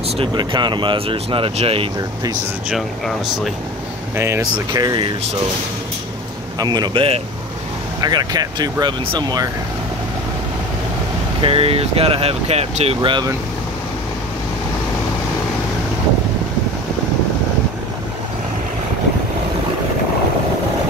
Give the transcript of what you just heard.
Stupid economizer. It's not a J. They're pieces of junk, honestly. And this is a Carrier, so I'm gonna bet I got a cap tube rubbing somewhere. Carrier's gotta have a cap tube rubbing.